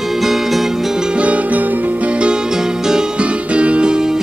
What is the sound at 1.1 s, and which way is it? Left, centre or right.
Music, right.